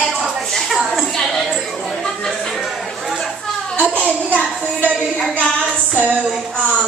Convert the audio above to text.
Okay, we got food over here, guys, so.